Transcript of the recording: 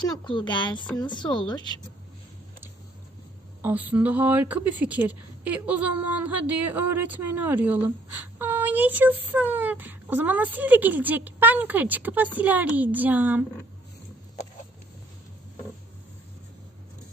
Okulu gelse nasıl olur? Aslında harika bir fikir. O zaman hadi öğretmeni arayalım. Aa, yaşasın. O zaman Asil de gelecek. Ben yukarı çıkıp Asil'i arayacağım.